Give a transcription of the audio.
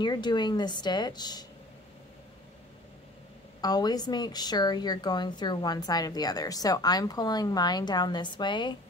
You're doing the stitch, always make sure you're going through one side of the other. So I'm pulling mine down this way.